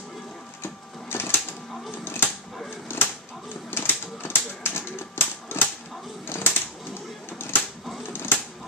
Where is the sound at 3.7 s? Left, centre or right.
Left.